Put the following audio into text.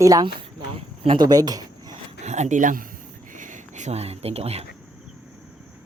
Lang ng tubig. Anti lang. So, thank you kuya.